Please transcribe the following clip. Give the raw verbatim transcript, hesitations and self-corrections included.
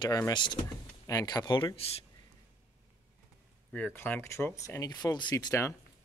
Armrest and cup holders, rear climate controls, and you can fold the seats down.